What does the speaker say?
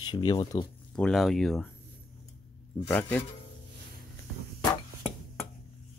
Should be able to pull out your bracket.